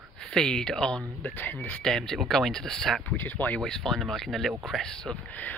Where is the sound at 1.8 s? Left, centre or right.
Centre.